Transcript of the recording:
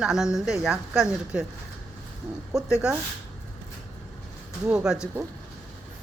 않았는데 약간 이렇게 꽃대가 누워가지고.